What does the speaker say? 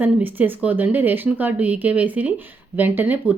Miss చేసుకోవద్దండి. Ration card ఈకేవైసీని వెంటనే పూర్తి.